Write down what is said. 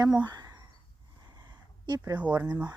І пригорнемо.